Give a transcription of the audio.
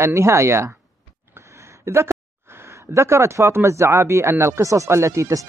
النهاية. ذكرت فاطمة الزعابي أن القصص التي.